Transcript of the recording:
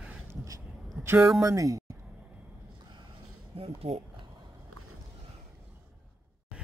Germany. Yan po.